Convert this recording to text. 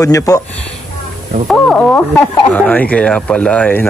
Niyo po. Oo. Ay, kaya pala eh.